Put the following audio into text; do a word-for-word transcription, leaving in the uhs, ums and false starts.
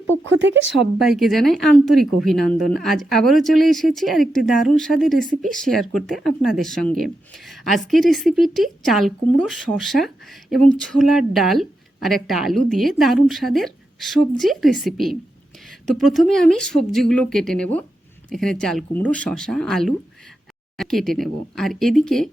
পক্ষ থেকে সবাইকে জানাই আন্তরিক অভিনন্দন। আজ আবারও চলে এসেছি আর একটি দারুণ স্বাদের রেসিপি শেয়ার করতে আপনাদের সঙ্গে। আজকের রেসিপিটি চাল কুমড়ো, শসা এবং ছোলার ডাল আর একটা আলু দিয়ে দারুণ স্বাদের সবজি রেসিপি। তো প্রথমে আমি সবজিগুলো কেটে নেব। এখানে চাল কুমড়ো, শসা, আলু কেটে নেব। আর এদিকে